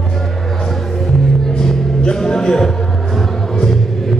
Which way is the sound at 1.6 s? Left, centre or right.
Centre.